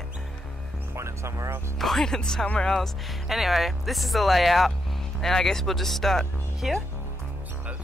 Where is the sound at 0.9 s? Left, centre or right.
Right.